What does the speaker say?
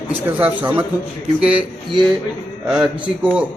इसके साथ सहमत हूँ, क्योंकि ये किसी को।